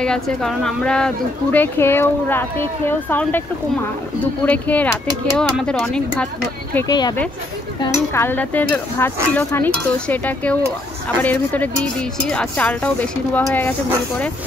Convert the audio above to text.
গেছে, কারণ আমরা দুপুরে খেয়েও রাতে খেয়েও, সাউন্ডটা একটু কমা, দুপুরে খেয়ে রাতে খেয়েও আমাদের অনেক ভাত থেকে যাবে, কারণ কাল রাতের ভাত ছিল খানিক, তো সেটাকেও আবার এর ভেতরে দিয়ে দিয়েছি। আর চালটাও বেশি নেওয়া হয়ে গেছে ভুল করে।